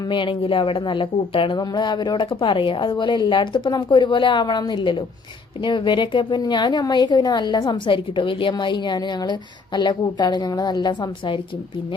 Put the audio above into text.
അമ്മയാണെങ്കിലും അവിടെ നല്ല കൂട്ടാണ്. നമ്മൾ അവരോടൊക്കെ പറയുക. അതുപോലെ എല്ലായിടത്തും ഇപ്പം നമുക്ക് ഒരുപോലെ ആവണം എന്നില്ലല്ലോ. പിന്നെ ഇവരൊക്കെ പിന്നെ ഞാനും അമ്മായിയൊക്കെ പിന്നെ നല്ല സംസാരിക്കും കേട്ടോ. വലിയ അമ്മായി ഞങ്ങൾ നല്ല കൂട്ടാണ്, ഞങ്ങൾ നല്ല സംസാരിക്കും. പിന്നെ.